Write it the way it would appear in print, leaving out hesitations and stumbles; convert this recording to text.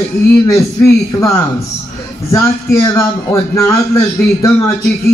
I ime svih vas zahtijevam od nadležnih domaćih.